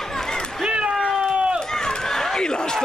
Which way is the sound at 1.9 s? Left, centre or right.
Centre.